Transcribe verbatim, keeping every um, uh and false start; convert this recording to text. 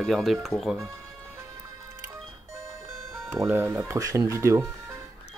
Garder pour, euh, pour la, la prochaine vidéo.